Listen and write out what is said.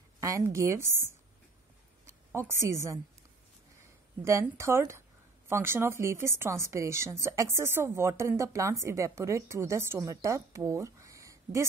and gives oxygen. Then third function of leaf is transpiration. So excess of water in the plants evaporate through the stomata pore. This